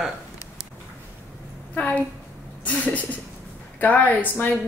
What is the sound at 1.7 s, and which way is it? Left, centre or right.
A woman's voice, left.